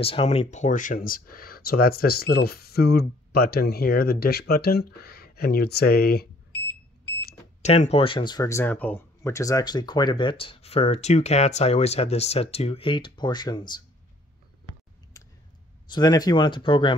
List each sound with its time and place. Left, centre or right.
0.0 s speech: left
7.6 s speech: left
15.2 s a sound: centre
15.9 s speech: centre